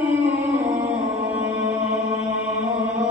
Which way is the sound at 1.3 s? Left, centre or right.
Centre.